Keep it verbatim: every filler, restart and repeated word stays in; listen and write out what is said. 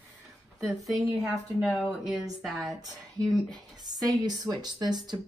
The thing you have to know is that you say you switch this to